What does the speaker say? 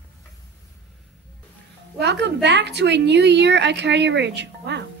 Welcome back to a new year at Coyote Ridge. Wow.